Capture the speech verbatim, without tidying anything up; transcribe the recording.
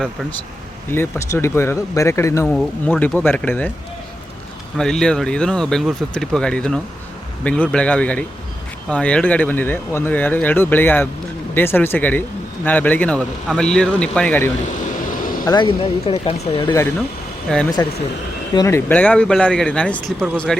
Friends. ಇಲ್ಲಿ first depot ಇರೋದು. ಬೇರೆ ಕಡೆ ಇನ್ನೂ ಮೂರು ಡಿಪೋ ಬೇರೆ ಕಡೆ ಇದೆ. ಆಮೇಲೆ ಇಲ್ಲಿ ನೋಡಿ, ಇದನ್ನು ಬೆಂಗಳೂರು ಫಿಫ್ತ್ ಡಿಪೋ ಗಾಡಿ. ಇದನ್ನು ಬೆಂಗಳೂರು ಬೆಳಗಾವಿ ಗಾಡಿ. ಆ, ಎರಡು ಗಾಡಿ ಬಂದಿದೆ. ಒಂದು ಎರಡು ಎರಡು ಬೆಳಗ್ಗೆ ಡೇ ಸರ್ವಿಸೇ ಗಾಡಿ, ನಾಳೆ ಬೆಳಗ್ಗೆನೇ ಹೋಗೋದು. ಆಮೇಲೆ ಇಲ್ಲಿರೋದು ನಿಪ್ಪಾಣಿ ಗಾಡಿ ನೋಡಿ. ಅದಾಗಿಂದ ಈ ಕಡೆ ಕಾಣಿಸ್ತಾ ಎರಡು ಗಾಡಿನೂ M S R T C. ಇವಾಗ ನೋಡಿ, ಬೆಳಗಾವಿ ಬಳ್ಳಾರಿ ಗಾಡಿ, ನಾನೇ ಸ್ಲೀಪರ್ ಕೋಚ್ ಗಾಡಿ.